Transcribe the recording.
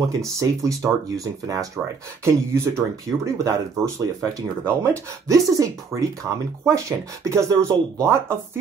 One can safely start using finasteride. Can you use it during puberty without adversely affecting your development? This is a pretty common question because there is a lot of fear.